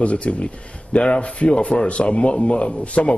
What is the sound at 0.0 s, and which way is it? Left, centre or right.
A man's voice, left.